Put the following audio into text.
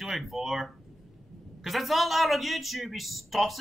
Doing for? Because that's not allowed on YouTube, you.